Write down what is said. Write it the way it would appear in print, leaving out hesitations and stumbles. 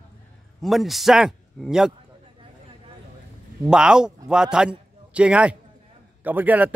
Minh Sang, Nhật, Bảo và Thịnh chuyền hai. Còn bên kia là.